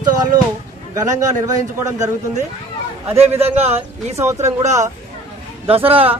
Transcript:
ఉత్సవాలను ఘనంగా నిర్వహించుకోవడం జరుగుతుంది. అదేవిధంగా ఈ సంవత్సరం కూడా దసరా.